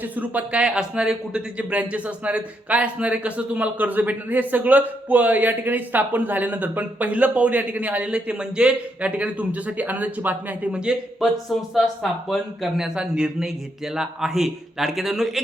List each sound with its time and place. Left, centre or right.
0.2 s a man's voice: right
11.2 s a man's voice: centre